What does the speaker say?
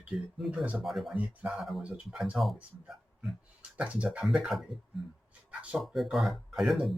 이렇게 흥분해서 말을 많이 했구나라고 해서 좀 반성하고 있습니다. 딱 진짜 담백하게 딱 수학과 관련된.